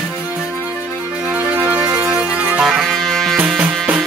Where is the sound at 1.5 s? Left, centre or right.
Centre.